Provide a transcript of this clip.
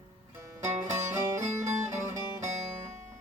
(no speech)